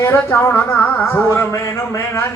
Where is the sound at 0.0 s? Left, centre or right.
Left.